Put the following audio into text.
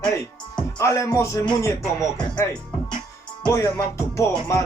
Ej, ale może mu nie pomogę, ej, bo ja mam tu połamane.